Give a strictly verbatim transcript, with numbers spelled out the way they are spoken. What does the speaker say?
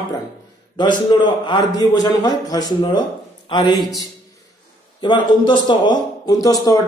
প্রাণ। ডয় শূন্য র আর দিয়ে বোঝানো হয়, ঢয় শূন্য র আর এইচ। এবার অন্তস্থ অ, অন্তস্থ।